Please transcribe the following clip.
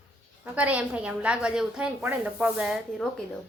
નકર એમ થાય કે આમ લાગવા જેવું થાય ને પડે ને તો પગ આયાથી રોકી દઉં.